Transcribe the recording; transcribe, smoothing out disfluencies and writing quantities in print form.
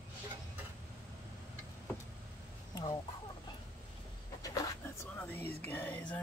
Oh crap. That's one of these guys.